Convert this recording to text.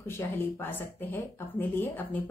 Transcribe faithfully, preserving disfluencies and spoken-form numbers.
खुशहाली पा सकते हैं अपने लिए, अपने।